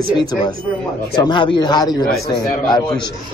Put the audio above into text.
Speak to us. So I'm happy you're hiding your disdain. I appreciate.